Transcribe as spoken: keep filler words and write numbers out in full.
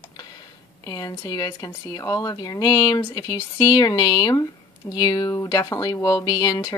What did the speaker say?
And so you guys can see all of your names. If you see your name, you definitely will be entered.